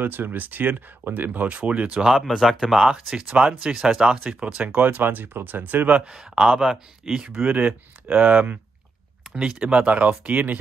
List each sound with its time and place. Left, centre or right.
0.0 s speech: right
2.0 s speech: centre
4.8 s speech: right
9.3 s speech: centre